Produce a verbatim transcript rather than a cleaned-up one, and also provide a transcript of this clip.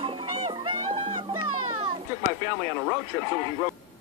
Took my family on a road trip so we can grow.